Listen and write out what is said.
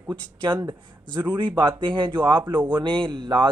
कुछ चंद ज़रूरी बातें हैं जो आप लोगों ने।